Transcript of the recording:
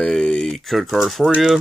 A code card for you.